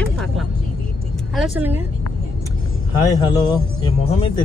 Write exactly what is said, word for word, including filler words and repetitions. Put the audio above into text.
பார்க்கலாம். ஹலோ சொல்லுங்க. Hi, hello. என் முகமே.